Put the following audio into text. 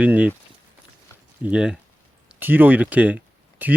잎 이게 뒤로 이렇게.